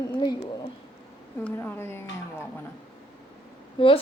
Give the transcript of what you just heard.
ไม่อยู่หรอ เออมันเอาอะไรยังไงบอกมันอะ หรือว่า